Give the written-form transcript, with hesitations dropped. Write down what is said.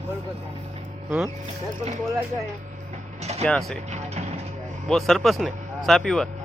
હમ. સરપંચ બોલાય. ક્યાં છે? બહુ સરપંચ ને ચા પીવા.